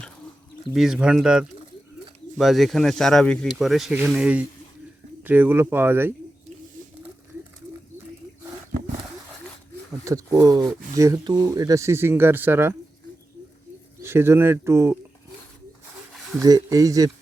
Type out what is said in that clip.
বীজ ভাণ্ডার বা যেখানে চারা বিক্রি করে সেখানে এই ট্রেগুলো পাওয়া যায়। অর্থাৎ যেহেতু এটা চিচিঙ্গার চারা, সেজন্য একটু যে এই যে।